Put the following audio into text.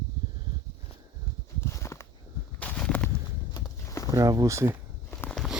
Prawusy.